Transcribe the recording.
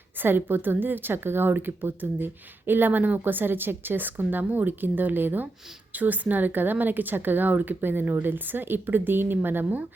సరిపోతుంది, చక్కగా ఉడికిపోతుంది. ఇలా మనం ఒక్కసారి చెక్ చేసుకుందాము ఉడికిందో లేదో. చూస్తున్నారు కదా, మనకి చక్కగా ఉడికిపోయింది నూడిల్స్. ఇప్పుడు దీన్ని మనము